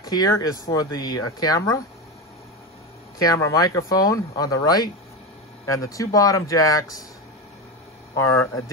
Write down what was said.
Here is for the camera microphone on the right, and the two bottom jacks are a